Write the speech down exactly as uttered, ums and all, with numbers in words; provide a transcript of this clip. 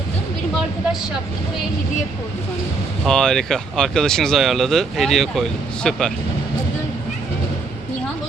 Benim arkadaş yaptı. Buraya hediye koydu bana. Harika. Arkadaşınız ayarladı, hediye koydu. Süper. Adı Nihan. O